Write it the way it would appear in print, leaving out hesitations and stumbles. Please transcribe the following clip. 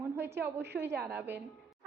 হয়েছে অবশ্যই জানাবেন।